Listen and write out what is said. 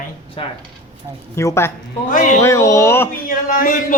ใช่ หิวไป เฮ้ย เฮ้ยโอ้ มีอะไร มืดหม